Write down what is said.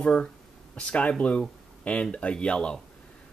A sky blue, and a yellow.